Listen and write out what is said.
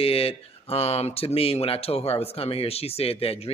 To me, when I told her I was coming here, she said that